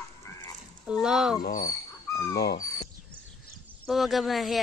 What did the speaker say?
الله. الله الله. بابا جابها هي.